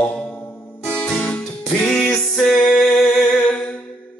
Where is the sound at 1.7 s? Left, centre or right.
Centre.